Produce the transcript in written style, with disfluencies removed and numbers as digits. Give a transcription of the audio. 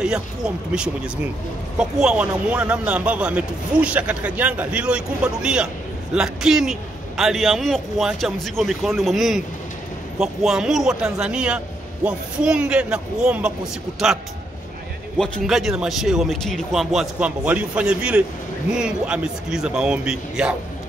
Ya kuwa mtumishi wa Mwenyezi Mungu, kwa kuwa wanamuona namna ambavyo ametuvusha katika janga lililoikumba dunia, lakini aliamua kuwaacha mzigo mikononi mwa Mungu kwa kuwaamuru Watanzania wafunge na kuomba kwa siku 3. Wachungaji na mashehe wamekiri kwamba wazi kwamba waliofanya vile Mungu amesikiliza maombi yao.